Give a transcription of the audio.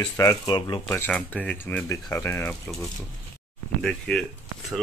इस साग को आप लोग पहचानते हैं कि नहीं, दिखा रहे हैं आप लोगों को। देखिए।